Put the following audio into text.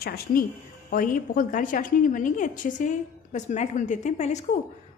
चाशनी। और ये बहुत गाढ़ी चाशनी नहीं बनेगी, अच्छे से बस मेल्ट होने देते हैं पहले इसको।